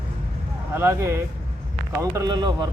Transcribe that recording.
అలాగే కౌంటర్లలో.